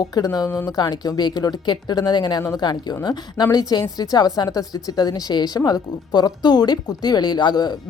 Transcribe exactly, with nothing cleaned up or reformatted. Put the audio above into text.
ഇടുന്നതെന്നൊന്ന് കാണിക്കും, ബേക്കിലോട്ട് കെട്ടിടുന്നത് എങ്ങനെയാണെന്നൊന്ന് കാണിക്കുമെന്ന്. നമ്മൾ ഈ ചെയിൻ സ്റ്റിച്ച് അവസാനത്തെ സ്റ്റിച്ച് ഇട്ടതിന് ശേഷം അത് പുറത്തുകൂടി കുത്തി വെളിയിൽ.